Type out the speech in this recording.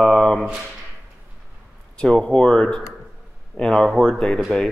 to a Hoard in our Hoard database.